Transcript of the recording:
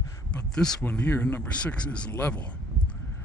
But this one here, number 6, is level.